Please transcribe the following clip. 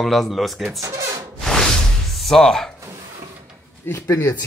Lassen. Los geht's. So, ich bin jetzt